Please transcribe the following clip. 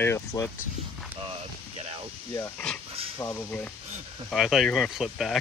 Flipped. Get out. Yeah, probably. Oh, I thought you were going to flip back.